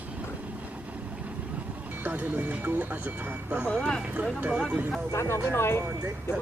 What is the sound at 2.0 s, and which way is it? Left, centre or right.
Speech, right.